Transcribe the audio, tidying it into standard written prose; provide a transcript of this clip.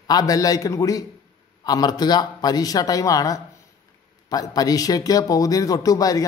ആ ബെല്ലൈക്കൺ കൂടി അമർത്തുക. പരീക്ഷ ടൈമാണ്. പരീക്ഷയ്ക്ക് പോകുന്നതിന് തൊട്ട് മുമ്പായിരിക്കാം.